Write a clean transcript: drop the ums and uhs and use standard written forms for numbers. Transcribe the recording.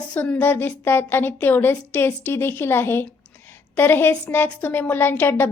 सुंदर दिसत आहेत आणि तेवढेच टेस्टी देखील आहे. तर हे स्नॅक्स तुम्ही मुलांच्या.